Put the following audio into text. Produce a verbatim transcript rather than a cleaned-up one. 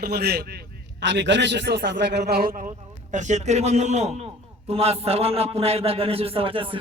मध्ये आम्ही गणेश उत्सव साजरा करत आहोत. तर शेतकरी बंधूंनो, तुम्हा सर्वांना पुन्हा एकदा गणेश उत्सवाच्या.